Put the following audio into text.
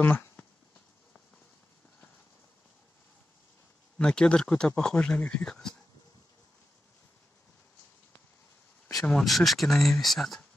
На кедр какой-то похожий или фиг. В общем, вон шишки на ней висят.